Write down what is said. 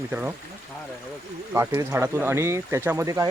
मित्रांनो, काटेरी झाडातून आणि त्याच्यामध्ये काय?